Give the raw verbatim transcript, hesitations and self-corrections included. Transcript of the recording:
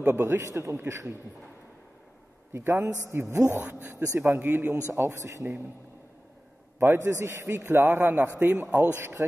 Berichtet und geschrieben, die ganz die Wucht des Evangeliums auf sich nehmen, weil sie sich wie Clara nach dem ausstrecken,